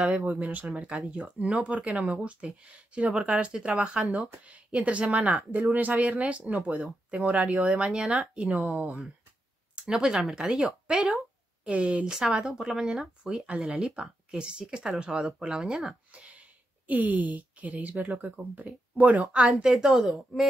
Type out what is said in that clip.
Vez voy menos al mercadillo. No porque no me guste, sino porque ahora estoy trabajando y entre semana, de lunes a viernes, no puedo. Tengo horario de mañana y no puedo ir al mercadillo. Pero el sábado por la mañana fui al de la Elipa, que ese sí que está los sábados por la mañana. ¿Y queréis ver lo que compré? Bueno, ante todo, me